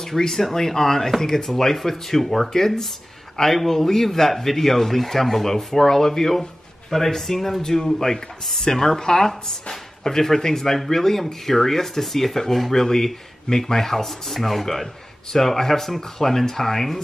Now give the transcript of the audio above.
Recently on, I think it's Life with Two Orchids. I will leave that video linked down below for all of you, but I've seen them do like simmer pots of different things, and I really am curious to see if it will really make my house smell good. So I have some clementines.